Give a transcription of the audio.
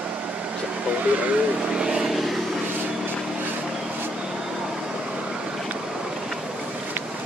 ចាក់តោទៀតអើយ។